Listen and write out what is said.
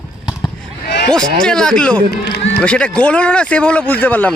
পোস্টে লাগলো, এবার সেটা গোল হলো না সেভ হলো বুঝতে পারলাম।